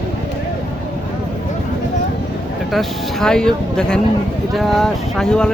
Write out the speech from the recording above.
একটা দেখেন, এটা শাহিওয়াল।